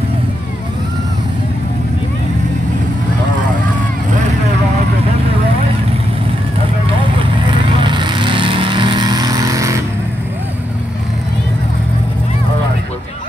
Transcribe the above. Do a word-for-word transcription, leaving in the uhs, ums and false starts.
All right. There's they ride, and then they ride, and then almost the. All right, we're